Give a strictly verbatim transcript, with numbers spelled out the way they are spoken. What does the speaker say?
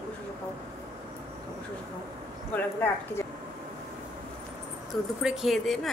বসে খাও, বসে খাও, গলায় গলায় আটকে যায়। তো দুপুরে খেয়ে দিয়ে না।